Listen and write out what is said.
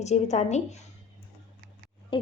జీవితాన్ని.